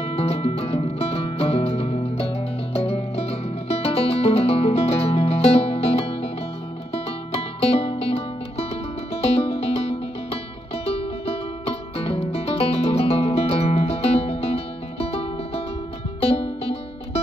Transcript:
(no speech)